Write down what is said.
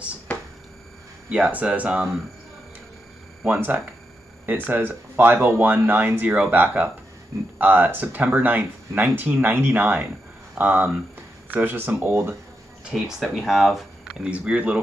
Yeah, it says, one sec. It says 50190 backup, September 9th, 1999. So it's just some old tapes that we have in these weird little